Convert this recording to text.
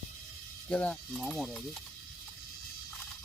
Kiyólla? No more de.